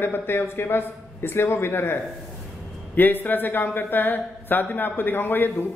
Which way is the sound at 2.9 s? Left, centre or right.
Left.